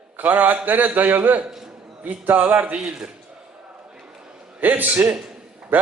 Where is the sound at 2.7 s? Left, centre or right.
Right.